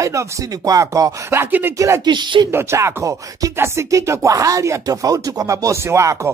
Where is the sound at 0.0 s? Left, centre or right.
Right.